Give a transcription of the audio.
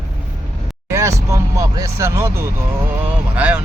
Gas પંપમાં pressure નહોતું તો ભરાયો.